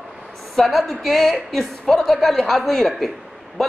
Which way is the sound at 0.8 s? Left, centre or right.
Centre.